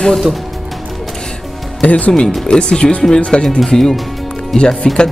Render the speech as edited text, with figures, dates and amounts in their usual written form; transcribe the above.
Voltou. Resumindo, esses dois primeiros que a gente viu, já fica a